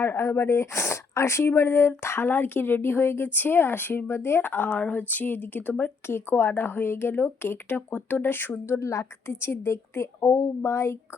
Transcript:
মানে আশীর্বাদের থালা আর কি রেডি হয়ে গেছে আশীর্বাদের। আর হচ্ছে এদিকে তোমার কেকও আনা হয়ে গেল। কেকটা কতটা সুন্দর লাগতেছে দেখতে, ও মাই।